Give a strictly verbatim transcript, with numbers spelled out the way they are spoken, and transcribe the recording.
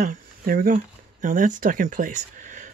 There we go. Now that's stuck in place.